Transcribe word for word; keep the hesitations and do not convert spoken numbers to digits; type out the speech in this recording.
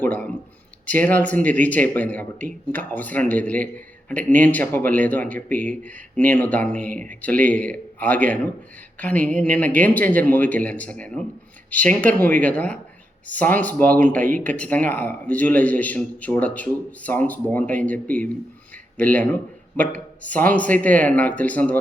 కూడా చేరాల్సింది రీచ్ అయిపోయింది కాబట్టి ఇంకా అవసరం లేదులే, అంటే నేను చెప్పబడలేదు అని చెప్పి నేను దాన్ని యాక్చువల్లీ ఆగాను. కానీ నిన్న గేమ్ చేంజర్ మూవీకి వెళ్ళాను సార్ నేను. శంకర్ మూవీ కదా, సాంగ్స్ బాగుంటాయి, ఖచ్చితంగా విజువలైజేషన్ చూడొచ్చు, సాంగ్స్ బాగుంటాయి అని చెప్పి వెళ్ళాను. బట్ సాంగ్స్ అయితే నాకు తెలిసినంత.